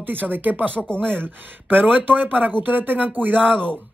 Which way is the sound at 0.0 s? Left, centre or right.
Right.